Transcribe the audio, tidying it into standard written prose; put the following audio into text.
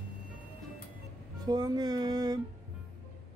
사장님.